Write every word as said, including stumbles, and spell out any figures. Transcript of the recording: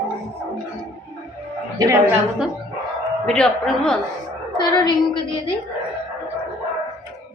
এটা রাখো তো, ভিডিও অফ করে দেবো। আরো রিঙ্কুকে দিয়ে দিই।